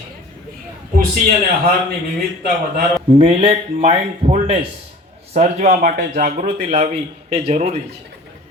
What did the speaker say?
કૃષિ અને આહારની વિવિધતા વધારવા, મિલેટ માઇન્ડફુલનેસ સર્જવા માટે જાગૃતિ લાવવી એ જરૂરી છે.